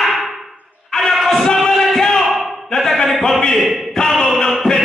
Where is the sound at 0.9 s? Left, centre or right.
Centre.